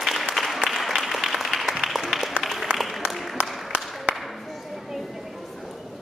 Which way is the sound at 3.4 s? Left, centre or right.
Right.